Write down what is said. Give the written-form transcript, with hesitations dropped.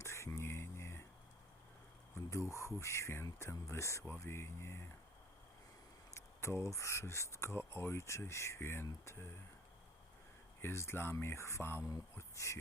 Natchnienie, w Duchu Świętym wysławienie. To wszystko, Ojcze Święty, jest dla mnie chwałą od Ciebie.